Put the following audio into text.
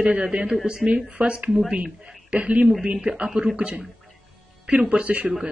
चले जाते हैं तो उसमें फर्स्ट मुबीन, पहली मुबीन पे आप रुक जाएं, फिर ऊपर से शुरू कर।